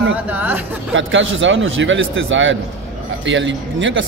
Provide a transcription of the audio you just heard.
Da. Kad kaže zajedno, živeli ste zajedno. Je li njega